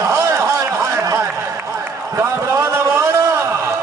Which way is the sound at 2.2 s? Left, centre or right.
Right.